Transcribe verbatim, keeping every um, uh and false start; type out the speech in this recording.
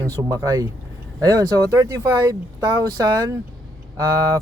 Sumakay. Ayun, so thirty-five thousand uh,